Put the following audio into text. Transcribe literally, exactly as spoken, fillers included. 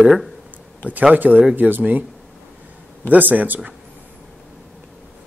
The calculator gives me this answer.